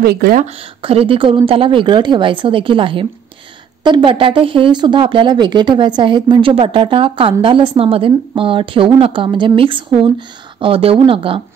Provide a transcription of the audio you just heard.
वेगळ्या खरेदी करून त्याला वेगळं ठेवायचं देखील आहे. तर बटाटे हे सुद्धा आपल्याला वेगळे ठेवायचे आहेत, म्हणजे बटाटा कांदा लसणामध्ये ठेवू नका, म्हणजे मिक्स होऊन देऊ नका.